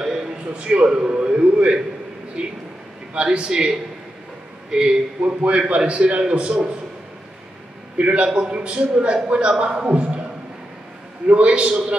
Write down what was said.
Un sociólogo de UB, ¿sí? Que parece, puede parecer algo sonso, pero la construcción de una escuela más justa no es otra